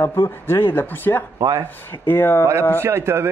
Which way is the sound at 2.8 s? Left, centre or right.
Right.